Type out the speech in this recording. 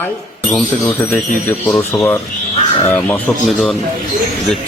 ঘুম থেকে উঠে দেখি যে পৌরসভার মশক নিধন যে।